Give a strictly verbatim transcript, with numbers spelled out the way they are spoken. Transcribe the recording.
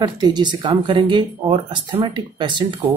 तेजी से काम करेंगे और अस्थमेटिक पेशेंट को।